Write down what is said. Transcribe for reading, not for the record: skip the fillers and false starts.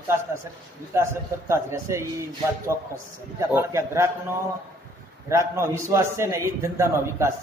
વિકાસ કરતા જ રહેશે, એ વાત ચોક્કસ છે. કારણ કે ગ્રાહકનો વિશ્વાસ છે ને એ જ ધંધાનો વિકાસ.